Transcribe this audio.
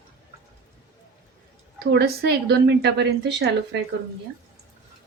थोडंसं 1-2 मिनटापर्यंत shallow fry करून घ्या.